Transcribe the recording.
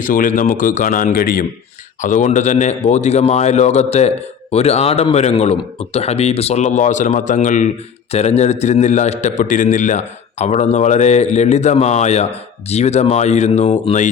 ഹദീസുകളിൽ നമുക്ക് കാണാൻ കഴിയും. അതുകൊണ്ട് തന്നെ ഭൗതികമായ ലോകത്തെ ഒരു ആഡംബരങ്ങളും മുത്ത് ഹബീബ് സല്ലല്ലാഹു അലൈഹി വസല്ലമ തങ്ങൾ തെരഞ്ഞെടുത്തിരുന്നില്ല, ഇഷ്ടപ്പെട്ടിരുന്നില്ല. അവിടുന്ന് വളരെ ലളിതമായ ജീവിതമായിരുന്നു.